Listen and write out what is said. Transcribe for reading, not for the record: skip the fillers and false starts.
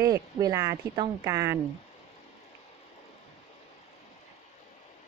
ขเวลาที่ต้องการ